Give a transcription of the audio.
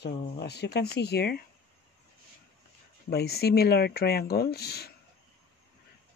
So as you can see here, by similar triangles,